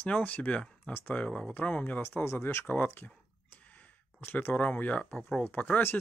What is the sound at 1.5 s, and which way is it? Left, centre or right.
Speech, left.